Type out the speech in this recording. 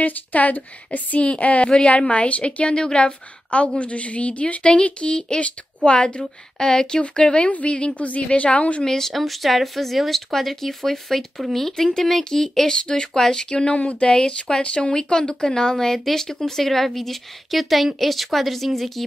Estado assim a variar mais. Aqui é onde eu gravo alguns dos vídeos. Tenho aqui este quadro que eu gravei um vídeo, inclusive, já há uns meses, a mostrar, a fazê-lo. Este quadro aqui foi feito por mim. Tenho também aqui estes dois quadros que eu não mudei. Estes quadros são um ícone do canal, não é? Desde que eu comecei a gravar vídeos que eu tenho estes quadrozinhos aqui.